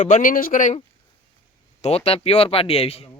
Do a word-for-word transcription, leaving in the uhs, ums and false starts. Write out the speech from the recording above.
બનીનું જ કરાવ્યું તો ત્યાં પ્યોર પાડી આવી.